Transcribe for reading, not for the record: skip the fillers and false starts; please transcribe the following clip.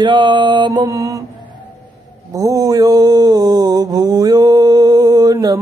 रामं भूयो भूयो।